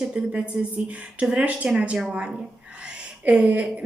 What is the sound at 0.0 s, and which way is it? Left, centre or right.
Speech, centre.